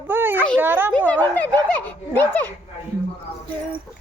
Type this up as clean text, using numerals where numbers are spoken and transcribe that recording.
Garam.